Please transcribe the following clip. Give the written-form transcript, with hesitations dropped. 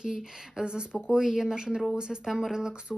Який заспокоює нашу нервову систему, релаксує.